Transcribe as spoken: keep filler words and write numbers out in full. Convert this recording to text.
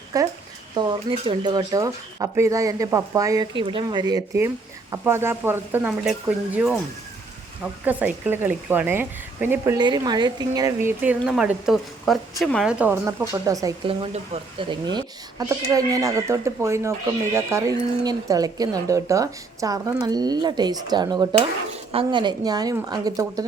ഒക്കെ തോർന്നിട്ടുണ്ട് കേട്ടോ. അപ്പോൾ ഇതാ എന്റെ പപ്പായൊക്കെ ഇവിടം വരെ എത്തി. അപ്പോൾ അതാ പുറത്ത് നമ്മുടെ കുഞ്ചുവും ഒക്കെ സൈക്കിൾ കളിക്കുവാണേ. പിന്നെ പിള്ളേർ മഴയത്തിങ്ങനെ വീട്ടിലിരുന്ന് മടുത്തു. കുറച്ച് മഴ തോർന്നപ്പോൾ കേട്ടോ സൈക്കിളും കൊണ്ട് പുറത്തിറങ്ങി. അതൊക്കെ കഴിഞ്ഞ് ഞാൻ അകത്തോട്ട് പോയി നോക്കുമ്പോൾ ഇതാ കറി ഇങ്ങനെ തിളയ്ക്കുന്നുണ്ട് കേട്ടോ. ചാറിന് നല്ല ടേസ്റ്റാണ് കേട്ടോ. അങ്ങനെ ഞാനും അങ്കിത്തക്കുട്ടനും.